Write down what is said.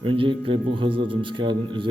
Öncelikle bu hazırladığımız kağıdın üzerine